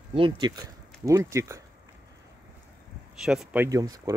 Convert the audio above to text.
Лунтик, Лунтик. Сейчас пойдем скоро.